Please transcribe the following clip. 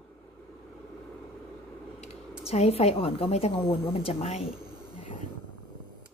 ใช้ไฟอ่อนก็ไม่ต้องกังวลว่ามันจะไหม้นะคะ